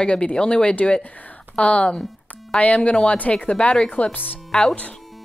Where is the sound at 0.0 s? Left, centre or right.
Left.